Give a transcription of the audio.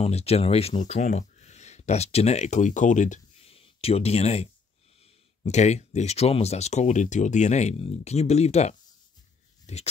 Known as generational trauma that's genetically coded to your DNA. Okay, there's traumas that's coded to your DNA. Can you believe that? There's